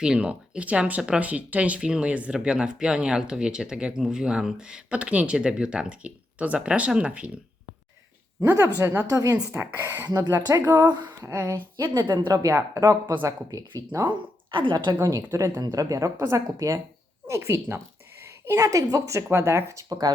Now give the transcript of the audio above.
Filmu. I chciałam przeprosić, część filmu jest zrobiona w pionie, ale to wiecie, tak jak mówiłam, potknięcie debiutantki. To zapraszam na film. No dobrze, no to więc tak. No dlaczego jedne dendrobia rok po zakupie kwitną, a dlaczego niektóre dendrobia rok po zakupie nie kwitną? I na tych dwóch przykładach Ci pokażę.